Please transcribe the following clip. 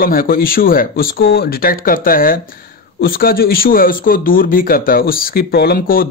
है, कोई इशू है, उसको डिटेक्ट करता है, उसका जो इशू है उसको दूर भी करता है, उसकी प्रॉब्लम को।